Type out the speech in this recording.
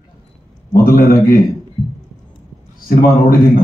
ಮೊದಲನೇದಾಗಿ ಸಿನಿಮಾ ನೋಡಿದ್ದೀನಿ.